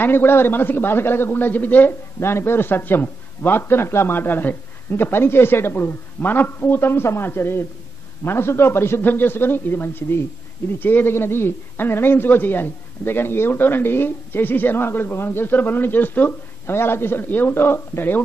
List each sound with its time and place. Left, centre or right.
0.0 s speech: left